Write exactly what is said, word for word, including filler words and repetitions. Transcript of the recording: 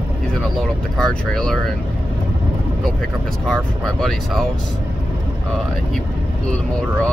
He's gonna load up the car trailer and go pick up his car from my buddy's house. Uh, he blew the motor up.